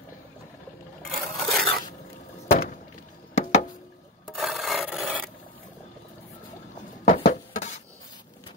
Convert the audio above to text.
(no speech)